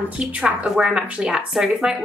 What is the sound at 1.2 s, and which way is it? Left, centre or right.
Speech, centre.